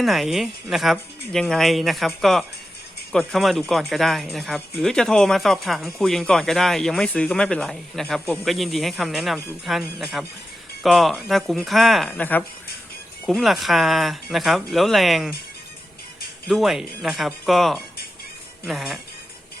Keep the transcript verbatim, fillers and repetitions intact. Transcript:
ไหนนะครับ ยังไงนะครับก็ กดเข้ามาดูก่อนก็ได้นะครับ หรือจะโทรมาสอบถามคุยกันก่อนก็ได้ ยังไม่ซื้อก็ไม่เป็นไรนะครับ ผมก็ยินดีให้คำแนะนำทุกท่านนะครับ ก็ถ้าคุ้มค่านะครับ คุ้มราคานะครับ แล้วแรง ด้วยนะครับก็ นะฮะ